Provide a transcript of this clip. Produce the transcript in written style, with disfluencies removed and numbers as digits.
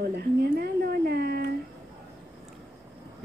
Lola. Ingat na, Lola.